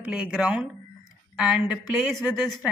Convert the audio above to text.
Playground and plays with his friends.